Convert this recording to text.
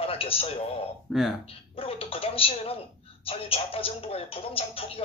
않았겠어요. 예. 그리고 또 그 당시에는 사실 좌파 정부가 부동산 투기가